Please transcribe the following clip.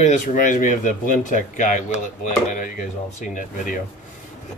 This reminds me of the Blendtec guy, Will It Blend. I know you guys all seen that video.